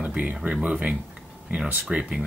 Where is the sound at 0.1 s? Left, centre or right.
Right.